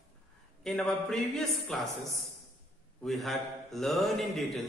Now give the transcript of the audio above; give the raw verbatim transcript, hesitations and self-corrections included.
In our previous classes, we had learned in detail.